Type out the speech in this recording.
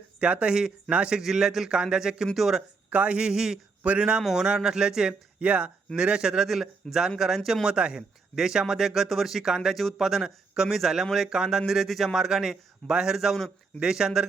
त्यातही नाशिक जिल्ह्यातील कांद्याच्या किमतीवर काहीही परिणाम होणार नसल्याचे या निर्यात क्षेत्रातील जाणकारांचे मत आहे. देशामध्ये गतवर्षी कांद्याचे उत्पादन कमी झाल्यामुळे कांदा निर्यातीच्या मार्गाने बाहेर जाऊन देशांतर्गत.